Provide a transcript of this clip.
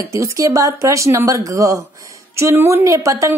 उसके बाद प्रश्न नंबर ग, चुनमुन ने पतंग।